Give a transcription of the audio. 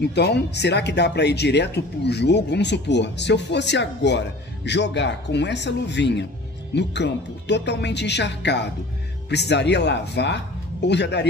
Então, será que dá para ir direto pro jogo? Vamos supor, se eu fosse agora jogar com essa luvinha no campo totalmente encharcado, precisaria lavar ou já daria?